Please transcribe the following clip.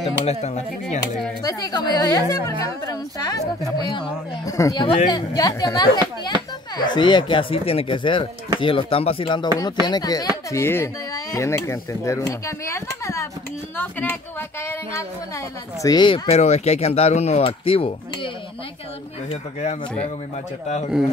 Te molestan las niñas, le digo. Pues sí, como yo ya sé por qué me preguntaban, pues creo que yo no sé. Y a vos yo a este Omar le entiendo, pero... Sí, es que así tiene que ser. Si lo están vacilando a uno, tiene que... Sí, tiene que entender uno. Es que a mí él no me da, no cree que va a caer en alguna de las... Sí, pero es que hay que andar uno activo. Sí, no hay que dormir. Yo siento que ya me traigo mi machetazo.